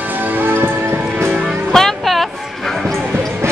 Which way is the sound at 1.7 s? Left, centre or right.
Centre.